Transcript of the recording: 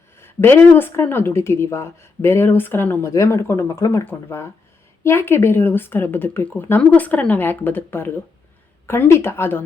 ಬೇರೆಯವ್ರಿಗೋಸ್ಕರ ನಾವು ದುಡಿತಿದ್ದೀವಾ? ಬೇರೆಯವ್ರಿಗೋಸ್ಕರ ನಾವು ಮದುವೆ ಮಾಡಿಕೊಂಡು ಮಕ್ಕಳು ಮಾಡ್ಕೊಂಡ್ವಾ? ಯಾಕೆ ಬೇರೆಯವ್ರಿಗೋಸ್ಕರ ಬದುಕಬೇಕು? ನಮಗೋಸ್ಕರ ನಾವು ಯಾಕೆ ಬದುಕಬಾರ್ದು? ಖಂಡಿತ ಅದೊಂದು.